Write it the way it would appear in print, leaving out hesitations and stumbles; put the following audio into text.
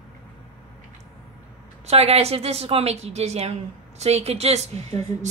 Sorry guys if this is going to make you dizzy, so you could just